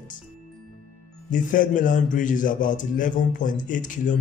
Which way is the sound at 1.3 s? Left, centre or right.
Left.